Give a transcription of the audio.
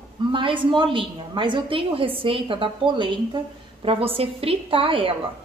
Mais molinha, mas eu tenho receita da polenta para você fritar ela.